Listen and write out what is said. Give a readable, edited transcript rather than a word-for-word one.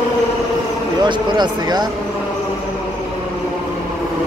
یاش پر است دیگه.